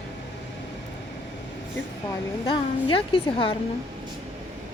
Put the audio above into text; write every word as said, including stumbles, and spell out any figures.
Тефалю, да, якість гарна.